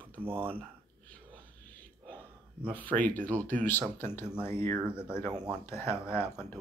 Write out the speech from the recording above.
Put them on. I'm afraid it'll do something to my ear that I don't want to have happen to